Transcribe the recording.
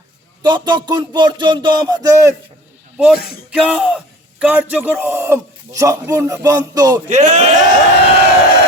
ততক্ষণ পর্যন্ত আমাদের পরীক্ষা কার্যক্রম সম্পূর্ণ বন্ধ।